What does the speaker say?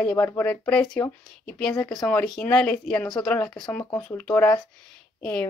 Llevar por el precio y piensa que son originales, y a nosotros las que somos consultoras.